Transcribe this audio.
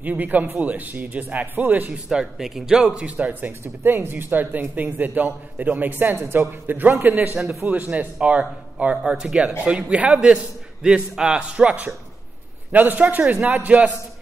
You become foolish. You just act foolish. You start making jokes. You start saying stupid things. You start saying things that don't make sense. And so the drunkenness and the foolishness are together. So we have this structure. Now the structure is not just